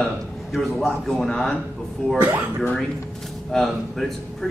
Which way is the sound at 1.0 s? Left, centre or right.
Centre.